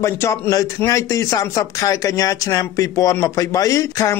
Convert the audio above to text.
បញ្ចប់នៅថ្ងៃទី30ខែកញ្ញាឆ្នាំ2023ខាង។